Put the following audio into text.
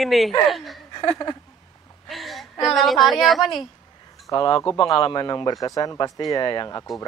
Ini. Nah, kalau Kak Arya apa nih? Kalau aku pengalaman yang berkesan pasti ya yang aku.